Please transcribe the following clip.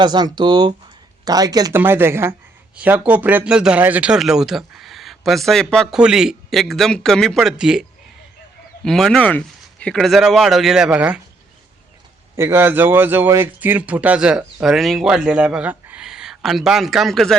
सांगतो काय केलं तर माहीत आहे का, ह्या कोपऱ्यातनंच धरायचं ठरलं होतं, पण स्वयंपाक खोली एकदम कमी पडते म्हणून इकडे जरा वाढवलेलं आहे बघा. एक जवळजवळ एक 3 फुटाचं रनिंग वाढलेलं आहे बघा. आणि बांधकाम कसं.